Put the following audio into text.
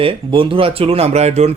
বন্ধুরা, চলুন আমরা ড্রোন।